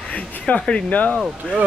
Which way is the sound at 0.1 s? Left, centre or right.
Left.